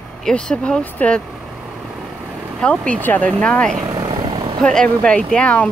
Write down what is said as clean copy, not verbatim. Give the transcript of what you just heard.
You're supposed to help each other, not put everybody down.